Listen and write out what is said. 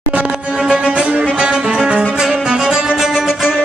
(no speech)